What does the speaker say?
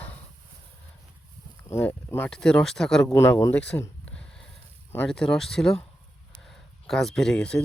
মানে মাটিতে রস থাকার গুণাগুণ দেখছেন, মাটিতে রস ছিল, গাছ বেড়ে গেছে।